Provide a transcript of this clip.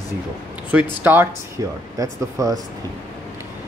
0. So it starts here. That's the first thing.